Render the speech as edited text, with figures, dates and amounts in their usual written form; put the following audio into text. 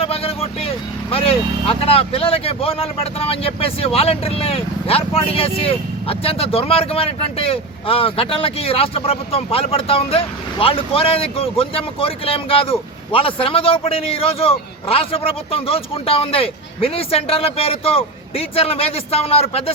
పగలగొట్టి మరి అక్కడ పిల్లలకి భోజనాలు పెడుతున్నామని చెప్పేసి వాలంటీర్లని ఏర్పాటు చేసి అత్యంత దుర్మార్గమైనటువంటి ఘటనలకి రాష్ట్ర ప్రభుత్వం పాల్పడుతూ ఉంది. వాళ్ళు కోరేది గొంతెమ్మ కోరికలేం కాదు, వాళ్ళ శ్రమ దోపిడీని ఈరోజు రాష్ట్ర ప్రభుత్వం దోచుకుంటా ఉంది. మినీ సెంటర్ల పేరుతో టీచర్లను వేధిస్తా ఉన్నారు. పెద్ద.